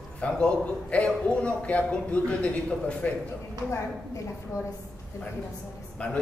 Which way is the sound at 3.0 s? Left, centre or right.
Left.